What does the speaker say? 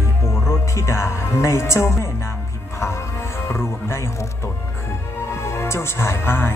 โอรสธิดาในเจ้าแม่นางพิมพารวมได้6 ตนคือ เจ้าชายอ้าย